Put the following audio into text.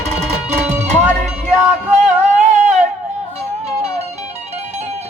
मर गया कोई।